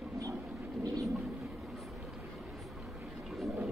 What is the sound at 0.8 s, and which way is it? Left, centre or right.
Thunder, right.